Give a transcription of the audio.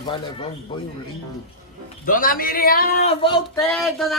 Vai levar um banho lindo. Dona Miriam, voltei, Dona